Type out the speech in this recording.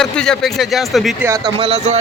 तुझ्यापेक्षा जास्त भीती आता मलाच.